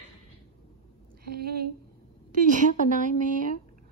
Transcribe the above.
Hey, do you have a nightmare?